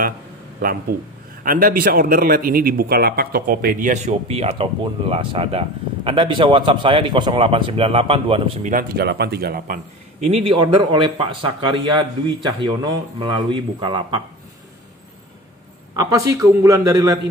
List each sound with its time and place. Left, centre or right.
0.6 s a man's voice: right
8.7 s speech: right
10.2 s a man's voice: right
16.0 s a man's voice: centre